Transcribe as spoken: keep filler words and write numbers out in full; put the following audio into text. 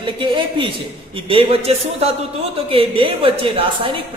એટલે કે Fe છે. એ બે વચ્ચે શું થતું હતું? તો કે એ બે વચ્ચે રાસાયણિક.